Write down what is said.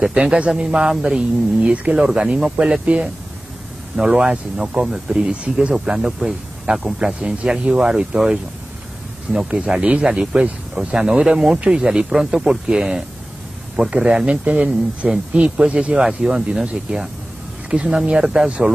Que tenga esa misma hambre y es que el organismo pues le pide, no lo hace, no come, pero sigue soplando pues la complacencia al jíbaro y todo eso. Sino que salí pues, o sea, no duré mucho y salí pronto porque realmente sentí pues ese vacío donde uno se queda. Es que es una mierda absoluta.